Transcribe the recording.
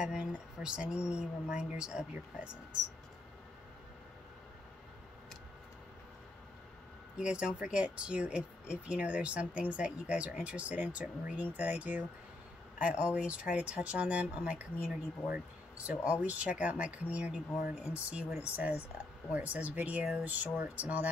Heaven, for sending me reminders of your presence. You guys, don't forget to, if you know there's some things that you guys are interested in, certain readings that I do, I always try to touch on them on my community board. So always check out my community board and see what it says, where it says videos, shorts, and all that.